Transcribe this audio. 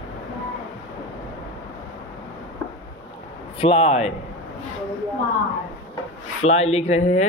Fly, fly लिख रहे हैं।